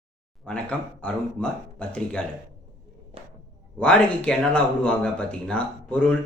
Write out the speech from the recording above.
வணக்கம், அருண்குமார், பத்திரிகையாளர். வாடகைக்கு என்னெல்லாம் விடுவாங்க பார்த்தீங்கன்னா, பொருள்.